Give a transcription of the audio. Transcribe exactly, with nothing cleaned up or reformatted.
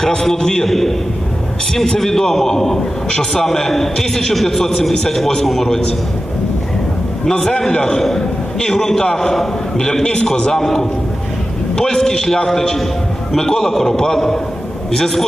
Краснодвір. Всім це відомо, що саме в тисяча п'ятсот сімдесят восьмому році на землях і ґрунтах біля Пнівського замку польський шляхтич Микола Куропата в зв'язку